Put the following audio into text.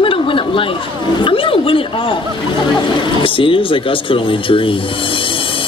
Gonna win at life. I'm gonna win it all. Seniors like us could only dream.